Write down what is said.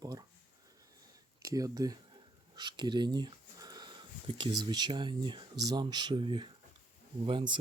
Пар. Кеди, шкіряні, такі звичайні, замшеві, венци.